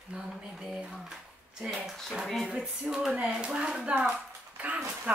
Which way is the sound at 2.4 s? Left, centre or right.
Centre.